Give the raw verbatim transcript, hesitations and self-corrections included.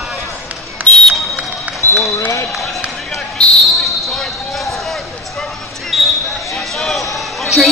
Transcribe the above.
Four red.